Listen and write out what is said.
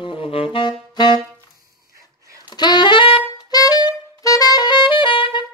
(no speech)